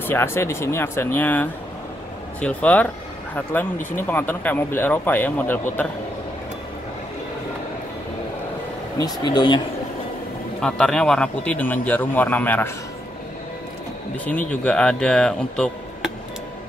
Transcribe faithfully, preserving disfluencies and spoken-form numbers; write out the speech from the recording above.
Si A C di sini aksennya silver, headlamp di sini pengaturan kayak mobil Eropa ya, model puter. Ini speedonya. Latarnya warna putih dengan jarum warna merah. Di sini juga ada untuk